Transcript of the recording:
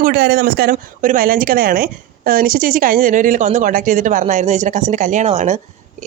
കൂട്ടുകാരെ നമസ്കാരം. ഒരു മൈലാഞ്ചി കഥയാണേ. നിഷ ചേച്ചി കഴിഞ്ഞ ജനുവരിയിൽ ഒന്ന് കോൺടാക്ട് ചെയ്തിട്ട് പറഞ്ഞായിരുന്നു ചേച്ചിയുടെ കസിന്റെ കല്യാണമാണ്.